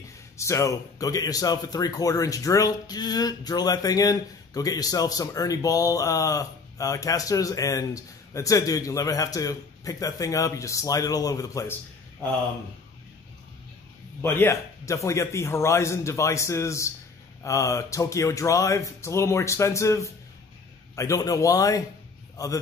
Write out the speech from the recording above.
So go get yourself a 3/4 inch drill, drill that thing in, go get yourself some Ernie Ball casters, and that's it, dude. You'll never have to pick that thing up. You just slide it all over the place. But yeah, definitely get the Horizon Devices Tokyo Drive. It's a little more expensive. I don't know why, other